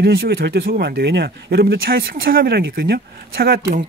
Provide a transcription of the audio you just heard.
이런 쇼에 절대 속으면 안 돼요. 왜냐? 여러분들 차의 승차감이라는 게 있거든요. 차가